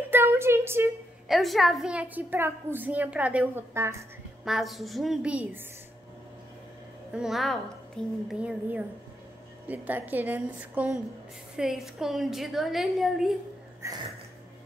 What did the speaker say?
Então, gente, eu já vim aqui pra cozinha pra derrotar mais zumbis. Vamos lá, ó. Tem um bem ali, ó. Ele tá querendo ser escondido. Olha ele ali.